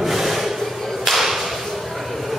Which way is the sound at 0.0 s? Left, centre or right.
Centre.